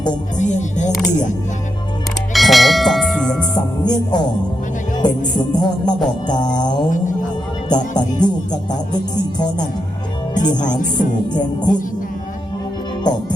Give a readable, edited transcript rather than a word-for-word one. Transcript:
บ่มเพียงแพงเลี่ยง ขอฝากเสียงสำเนียงอ่อนเป็นสุนทรมาบอกกล่าว กตัญญูกตเวทีเท่านั้น ที่หารสู่แข่งคุณ ตอบ